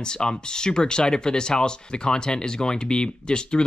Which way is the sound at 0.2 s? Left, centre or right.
Centre.